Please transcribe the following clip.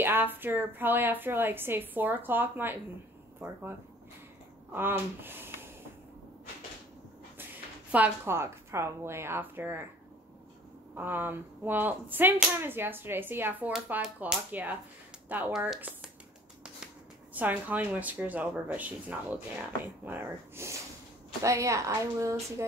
Probably after like, say 4 o'clock, 4 o'clock, 5 o'clock probably after, well, same time as yesterday, so yeah, 4 or 5 o'clock, yeah, that works. So I'm calling Whiskers over, but she's not looking at me, whatever. But yeah, I will see you guys.